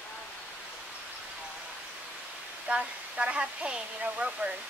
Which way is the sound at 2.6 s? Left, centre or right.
Centre.